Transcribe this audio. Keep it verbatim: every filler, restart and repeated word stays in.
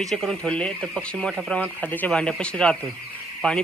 करून ठेवले तर पक्षी मोठ्या प्रमाणात खाद्याच्या भांड्यापाशी राहतो. पाणी.